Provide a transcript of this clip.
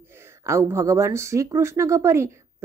ଆଉ ଭଗବାନ ଶ୍ରୀକୃଷ୍ଣଙ୍କ ପରି।